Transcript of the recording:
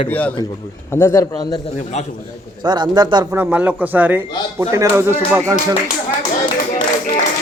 అందరి తరపున. సార్, అందరి తరఫున మళ్ళీ ఒక్కసారి పుట్టినరోజు శుభాకాంక్షలు.